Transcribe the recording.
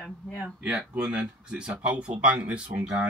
Yeah. Yeah, go on then, because it's a powerful bank, this one, guys.